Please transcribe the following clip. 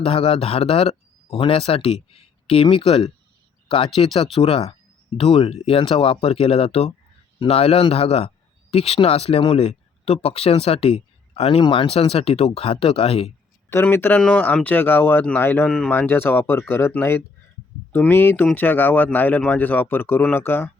धागा धारदार होण्यासाठी केमिकल, काचेचा चुरा, धूळ यांचा वापर केला जातो. नायलॉन धागा तीक्ष्ण असल्यामुळे तो पक्ष्यांसाठी आणि माणसांसाठी तो घातक आहे. तर मित्रांनो, आमच्या गावात नायलॉन मांजाचा वापर करत नाहीत. तुम्ही तुमच्या गावात नायलॉन मांजाचा वापर करू नका.